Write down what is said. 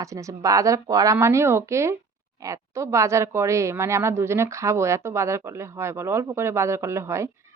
এনেছে। বাজার করা মানে ওকে এত বাজার করে, মানে আমরা দুজনে খাবো, এত বাজার করলে হয় বলো? অল্প করে বাজার করলে হয়।